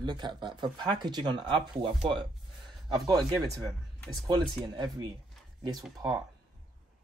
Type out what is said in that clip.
Look at that. For packaging on Apple, I've got to give it to them. It's quality in every little part.